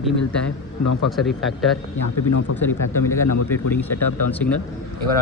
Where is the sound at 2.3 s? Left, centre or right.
Left.